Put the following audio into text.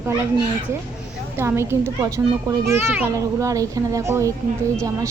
Colour নিয়েছে। তো আমি কিন্তু পছন্দ করে দিয়েছি কালারগুলো। আর এখানে দেখো, এই কিন্তু এই জামা।